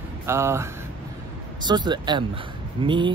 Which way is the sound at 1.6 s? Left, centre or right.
Centre.